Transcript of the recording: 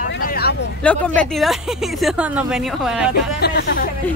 Los competidores y todos nos venimos para acá.